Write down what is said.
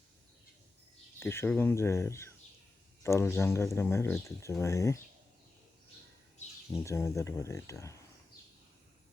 কিশোরগঞ্জের তালজাঙ্গা গ্রামের ঐতিহ্যবাহী জমিদার বাড়ি এটা।